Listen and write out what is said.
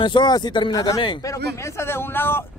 Comenzó así termina también. Pero comienza de un lado.